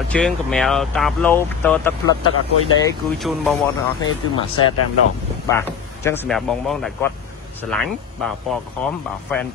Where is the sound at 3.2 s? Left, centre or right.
Centre.